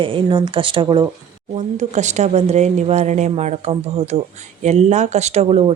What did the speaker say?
ಇನ್ನೊಂದು ಕಷ್ಟಗಳು. ಒಂದು ಕಷ್ಟ ಬಂದರೆ ನಿವಾರಣೆ ಮಾಡ್ಕೊಬಹುದು. ಎಲ್ಲ ಕಷ್ಟಗಳು.